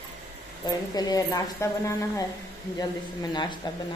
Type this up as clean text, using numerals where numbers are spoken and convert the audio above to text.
तो इनके लिए नाश्ता बनाना है, जल्दी से मैं नाश्ता बना।